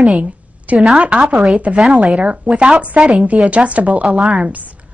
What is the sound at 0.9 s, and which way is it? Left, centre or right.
A woman's voice, right.